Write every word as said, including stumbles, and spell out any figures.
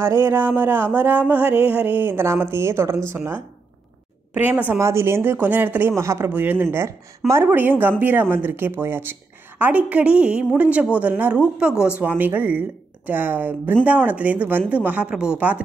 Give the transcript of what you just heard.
ஹரே ராம ராம ராம ஹரே ஹரே இந்த நாமத்தையே தொடர்ந்து சொன்னார். பிரேம சமாதியிலேருந்து கொஞ்ச நேரத்திலேயே மகாபிரபு எழுந்துட்டார். மறுபடியும் கம்பீரா மந்திருக்கே போயாச்சு. அடிக்கடி முடிஞ்ச போதெல்லாம் ரூப கோஸ்வாமிகள் பிருந்தாவனத்துலேருந்து வந்து மகாபிரபுவை பார்த்து.